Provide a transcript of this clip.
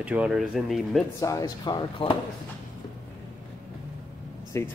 The 200 is in the mid-size car class. Seats